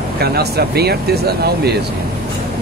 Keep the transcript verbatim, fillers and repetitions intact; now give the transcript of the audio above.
Canastra bem artesanal mesmo.